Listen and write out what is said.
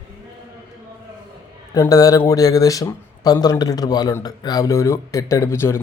രണ്ട് നേരം കൂടി ഏകദേശം 12 ലിറ്റർ പാലുണ്ട്. രാവിലെ ഒരു 8 അടുപ്പിച്ച് ഒരു.